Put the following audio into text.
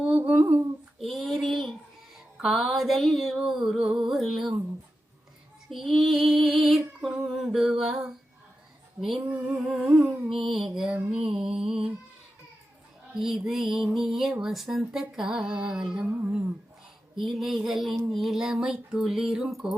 பூவும் தேரில் காதல் ஊர்வலம் சீர்கொண்டு வா வெண்மேகமே. இது இனிய வசந்த காலம், இலைகளின் இளமை துளிரும்.